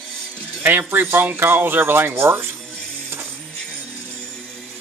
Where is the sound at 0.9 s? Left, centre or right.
Right.